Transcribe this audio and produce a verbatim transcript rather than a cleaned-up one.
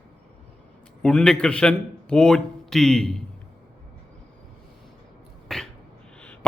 Unnikrishnan Potti.